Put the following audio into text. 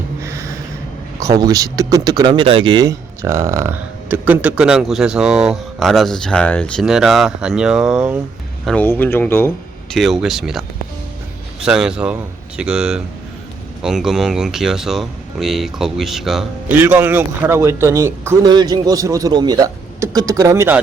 거북이씨 뜨끈뜨끈합니다 여기. 자, 뜨끈뜨끈한 곳에서 알아서 잘 지내라. 안녕. 한 5분 정도 뒤에 오겠습니다. 옥상에서 지금 엉금엉금 기어서 우리 거북이씨가 일광욕 하라고 했더니 그늘진 곳으로 들어옵니다. 뜨끈뜨끈합니다.